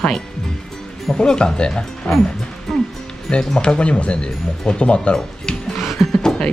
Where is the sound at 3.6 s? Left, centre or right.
Left.